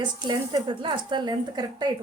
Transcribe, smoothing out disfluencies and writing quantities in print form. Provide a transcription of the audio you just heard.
ಎಷ್ಟು ಲೆಂತ್ ಇರ್ತೈತಲ್ಲ ಅಷ್ಟ ಲೆಂತ್ ಕರೆಕ್ಟಾಗಿ.